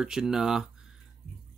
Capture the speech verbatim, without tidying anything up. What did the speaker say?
And uh,